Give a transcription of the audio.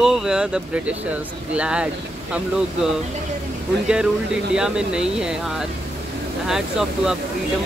Were the Britishers glad हम लोग उनके रूल्ड इंडिया में नहीं है यार। Hats off to our freedom.